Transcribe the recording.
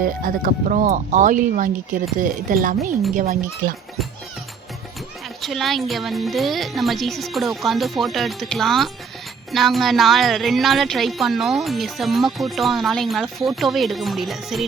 அதுக்கப்புறம் ஆயில் வாங்கிக்கிறது, இதெல்லாமே இங்கே வாங்கிக்கலாம். ஆக்சுவலாக இங்கே வந்து நம்ம ஜீசஸ் கூட உட்காந்து ஃபோட்டோ எடுத்துக்கலாம். நாங்கள் 2 நாளாக ட்ரை பண்ணோம். இங்கே செம்ம கூட்டம், அதனால் எங்களால் ஃபோட்டோவே எடுக்க முடியல. சரி.